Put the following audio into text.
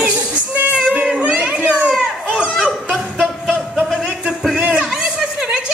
Sneeuwwitje! Oh, dan ben ik de prins. Ja, en ik ben Sneeuwwitje.